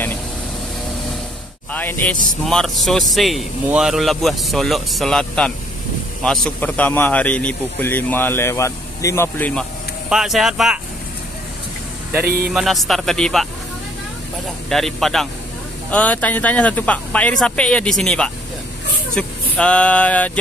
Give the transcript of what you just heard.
Ini. ANS Marsose Muaro Labuah Solok Selatan. Masuk pertama hari ini pukul 5.55. Pak, sehat Pak? Dari mana start tadi Pak? Padang. Dari Padang. Tanya-tanya satu Pak. Pak Eri Sape ya di sini Pak? Ya.